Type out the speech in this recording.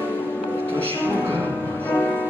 Ktoś puka.